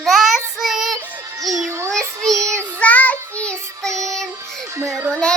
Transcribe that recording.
Неси і у світ захисти, миру не.